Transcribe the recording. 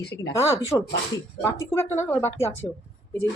হ্যাঁ ভীষণ বাড়তি, বাড়তি খুব একটা না, আবার বাড়তি আছেও। এই যে।